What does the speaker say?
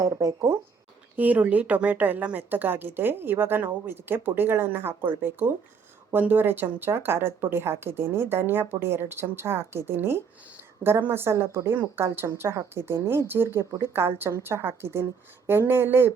ಇರಬೇಕು. ಈರುಳ್ಳಿ, ಟೊಮೆಟೊ ಎಲ್ಲ ಮೆತ್ತಗಾಗಿದೆ. ಇವಾಗ ನಾವು ಇದಕ್ಕೆ ಪುಡಿಗಳನ್ನು ಹಾಕ್ಕೊಳ್ಬೇಕು. 1.5 ಚಮಚ ಖಾರದ ಪುಡಿ ಹಾಕಿದ್ದೀನಿ. ಧನಿಯಾ ಪುಡಿ 2 ಚಮಚ ಹಾಕಿದ್ದೀನಿ. ಗರಂ ಮಸಾಲ ಪುಡಿ 3/4 ಚಮಚ ಹಾಕಿದ್ದೀನಿ. ಜೀರಿಗೆ ಪುಡಿ 1/4 ಚಮಚ ಹಾಕಿದ್ದೀನಿ. ಎಣ್ಣೆಯಲ್ಲೇ.